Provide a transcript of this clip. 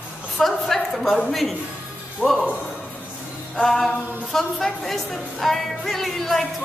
A fun fact about me. Whoa. The fun fact is that I really like to